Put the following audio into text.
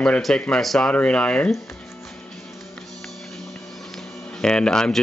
I'm going to take my soldering iron and I'm just